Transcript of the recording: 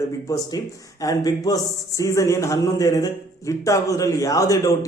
Big Boss team. And Big Boss season ಏನು 11 ಏನಿದೆ, hit ಆಗೋದ್ರಲ್ಲಿ ಯಾವುದೇ ಡೌಟ್.